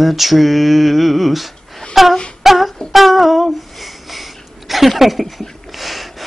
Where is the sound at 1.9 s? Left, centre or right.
Centre.